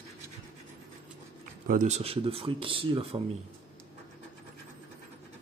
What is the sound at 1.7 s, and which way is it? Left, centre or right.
Speech, right.